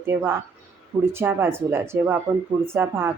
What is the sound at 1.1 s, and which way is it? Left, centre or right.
Speech, centre.